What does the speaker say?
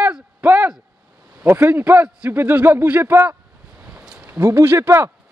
Pause. On fait une pause, s'il vous plaît, 2 secondes, bougez pas. Vous bougez pas.